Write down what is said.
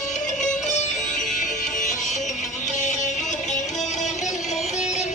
(no speech)